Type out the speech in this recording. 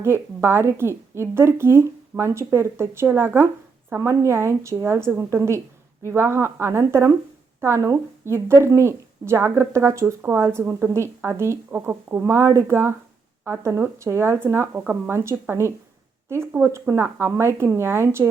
అలాగే భార్యకి ఇద్దరికీ మంచి పేరు తెచ్చేలాగా సమన్యాయం చేయాల్సి ఉంటుంది. వివాహ అనంతరం తాను ఇద్దరిని జాగ్రత్తగా చూసుకోవాల్సి ఉంటుంది. అది ఒక కుమారుడిగా అతను చేయాల్సిన ఒక మంచి పని. తీసుకువచ్చుకున్న అమ్మాయికి న్యాయం.